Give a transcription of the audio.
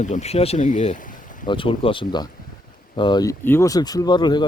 좀 피하시는 게 좋을 것 같습니다. 이곳을 출발을 해가.